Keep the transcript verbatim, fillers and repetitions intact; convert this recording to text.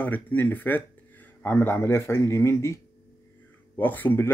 اتنين اللي فات عامل عملية في عين اليمين دي، وأقسم بالله.